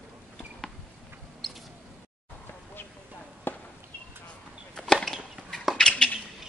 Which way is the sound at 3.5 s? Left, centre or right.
Left.